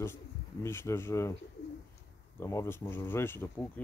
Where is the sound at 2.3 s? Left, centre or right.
Centre.